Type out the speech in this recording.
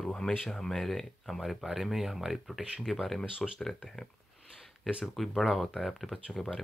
वो हमेशा हमारे बारे में या हमारी प्रोटेक्शन के बारे में सोचते रहते हैं, जैसे कोई बड़ा होता है अपने बच्चों के बारे।